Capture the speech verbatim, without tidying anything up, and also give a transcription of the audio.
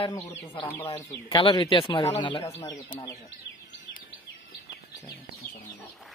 கொடுத்தோம் சார், ஐம்பதாயிரம் சொல்லி. கலர் வித்தியாசமாக இருக்கிறதுனால. வித்தியாசமாக இருக்கிறதுனால சார். சரி.